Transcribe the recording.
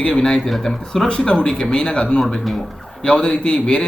ವಿನಾಯಿತಿ ಇರುತ್ತೆ. ಮತ್ತು ಸುರಕ್ಷಿತ ಹೂಡಿಕೆ ಮೇಯ್ನಾಗಿ ಅದು ನೋಡ್ಬೇಕು ನೀವು. ಯಾವುದೇ ರೀತಿ ಬೇರೆ.